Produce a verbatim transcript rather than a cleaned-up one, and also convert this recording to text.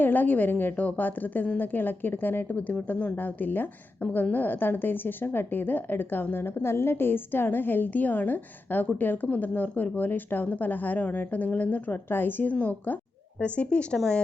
ഇളകി വരും കേട്ടോ. പാത്രത്തിൽ നിന്നൊക്കെ ഇളക്കിയെടുക്കാനായിട്ട് ബുദ്ധിമുട്ടൊന്നും ഉണ്ടാവത്തില്ല. നമുക്കൊന്ന് തണുത്തതിന് ശേഷം കട്ട് ചെയ്ത് എടുക്കാവുന്നതാണ്. അപ്പോൾ നല്ല ടേസ്റ്റാണ്, ഹെൽത്തിയുമാണ്, കുട്ടികൾക്കും മുതിർന്നവർക്കും ഒരുപോലെ ഇഷ്ടമാവുന്ന പലഹാരമാണ് കേട്ടോ. നിങ്ങളൊന്ന് ട്രൈ ചെയ്ത് നോക്കുക. റെസിപ്പി ഇഷ്ടമായ